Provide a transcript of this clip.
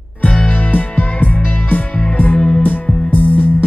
(no speech)